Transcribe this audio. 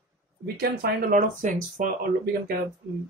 We can find a lot of things for, we can